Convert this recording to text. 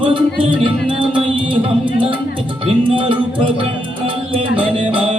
ನಿನ್ನ ಮೈ ಹೊನ್ನಂತೆ, ನಿನ್ನ ರೂಪ ಕಣ್ಣಲ್ಲೇ ಮನೆ.